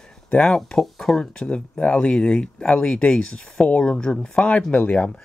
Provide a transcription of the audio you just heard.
The output current to the LEDs is 405 milliamp.